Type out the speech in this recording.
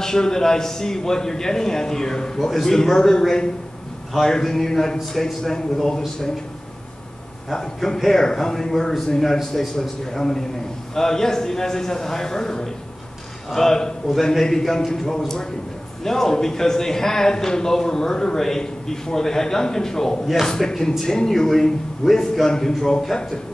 Sure that I see what you're getting at here. Well, is the murder rate higher than the United States then, with all this danger? Compare how many murders in the United States last year, how many in England? Yes, the United States has a higher murder rate. But Well, then maybe gun control is working there. No, because they had their lower murder rate before they had gun control. Yes, but continuing with gun control kept it.